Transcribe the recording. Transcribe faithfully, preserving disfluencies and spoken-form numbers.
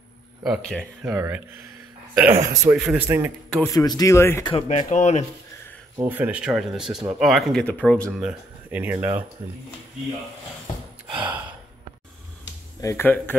Okay, all right. Let's wait for this thing to go through its delay, cut back on, and we'll finish charging the system up. Oh, I can get the probes in the in here now. And hey, cut, cut.